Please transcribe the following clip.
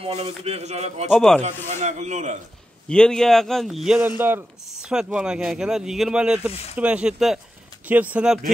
Molimizni bexijolat ochib Olib boring. Ko'rsatib ana qilinaveradi. Yerga yaqin yelindor sifat bor ekan akalar. 20 litr sutni mana shu yerda kelib sinab.